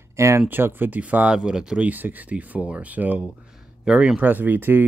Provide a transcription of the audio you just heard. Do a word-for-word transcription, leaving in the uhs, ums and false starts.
And Chuck fifty-five with a three sixty-four. So very impressive E T.